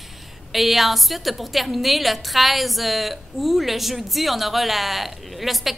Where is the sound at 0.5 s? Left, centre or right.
Centre.